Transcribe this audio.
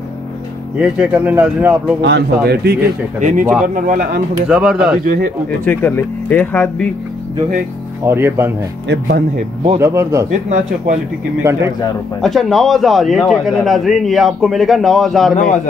ये चेक कर लें नाज़रीन, आप लोगों ऑन हो गया, ठीक है। ये नीचे बर्नर वाला ऑन हो गया, जबरदस्त। जो है ये चेक कर ले, एक हाथ भी जो है और ये बंद है, ये बंद है, बहुत जबरदस्त, इतना अच्छा क्वालिटी के में 1000 रुपए। अच्छा 9000, ये चेक कर लें नाज़रीन, ये आपको मिलेगा 9000 में।